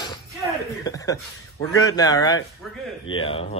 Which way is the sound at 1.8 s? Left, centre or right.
Centre.